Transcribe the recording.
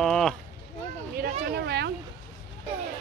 Mira, turn around.